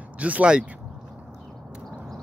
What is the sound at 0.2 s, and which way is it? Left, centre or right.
Speech, right.